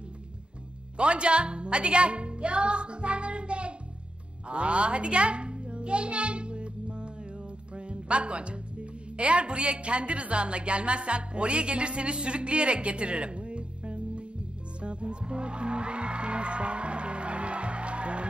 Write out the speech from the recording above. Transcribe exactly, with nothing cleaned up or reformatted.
Gonca, hadi gel. Yok, utanırım ben. Aa, hadi gel. Gelmem. Bak Gonca, eğer buraya kendi rızanla gelmezsen oraya gelir seni sürükleyerek getiririm.